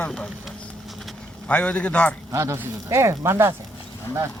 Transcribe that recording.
ভাই, ওইদিকে ধর। হ্যাঁ, ধরছি। এ বান্দা আছে। ঠান্ডা।